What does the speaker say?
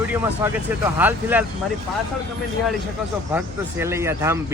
વિડીયોમાં સ્વાગત છે. તો હાલ ફિલહાલ મારી પાછળ તમે નિહાળી શકો છો ભક્ત ચેલૈયા ધામ.